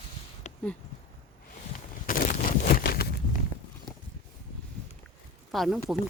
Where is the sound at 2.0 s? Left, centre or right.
Left.